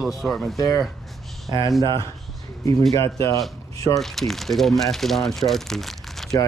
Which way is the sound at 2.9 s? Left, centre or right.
Left.